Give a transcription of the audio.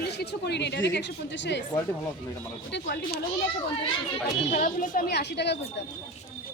কিছু করিনি, direct 150-এ। Quality ভালো আছে এটা মালের। এটা কোয়ালিটি ভালো হলে 150, কোয়ালিটি খারাপ হলে তো আমি 80 টাকা করতাম।